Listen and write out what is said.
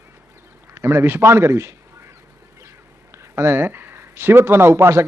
એમણે વિષપાન કર્યું છે અને શિવત્વના ઉપાસક.